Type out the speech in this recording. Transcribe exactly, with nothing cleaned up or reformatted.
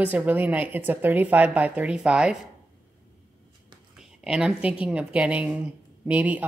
It's a really nice, it's a thirty-five by thirty-five. And I'm thinking of getting maybe